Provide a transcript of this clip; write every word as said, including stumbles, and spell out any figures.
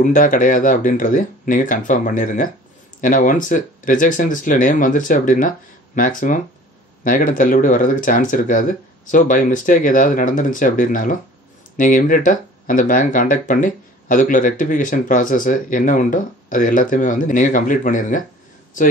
உண்டா கிடையாதா அப்படின்றதையும் நீங்கள் கன்ஃபார்ம் பண்ணிடுங்க. ஏன்னா ஒன்ஸ் ரிஜெக்ஷன் லிஸ்ட்டில் நேம் வந்துருச்சு அப்படின்னா மேக்ஸிமம் நகைக்கடன் தள்ளுபடி வர்றதுக்கு சான்ஸ் இருக்காது. So by mistake ஏதாவது நடந்துருந்துச்சு அப்படின்னாலும் நீங்கள் இமீடியட்டாக அந்த பேங்க் காண்டாக்ட் பண்ணி அதுக்குள்ளே ரெக்டிஃபிகேஷன் ப்ராசஸ்ஸு என்ன உண்டோ அது எல்லாத்தையுமே வந்து நீங்கள் கம்ப்ளீட் பண்ணிடுங்க. ஸோ.